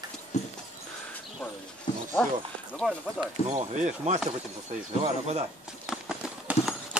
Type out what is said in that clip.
Ну все. Давай, нападай. Ну, видишь, мастер по тебе состоишь. Давай, нападай.